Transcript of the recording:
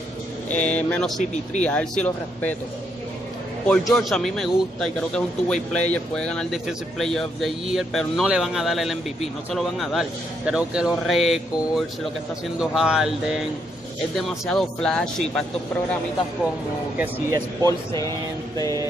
Menos CP3, a él sí lo respeto. Paul George a mí me gusta y creo que es un two-way player, puede ganar Defensive Player of the Year, pero no le van a dar el MVP, no se lo van a dar. Creo que los récords, lo que está haciendo Harden, es demasiado flashy para estos programitas como que si Sports Center.